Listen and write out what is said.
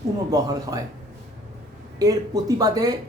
পুনর্বহাল হয়। এর প্রতিবাদে।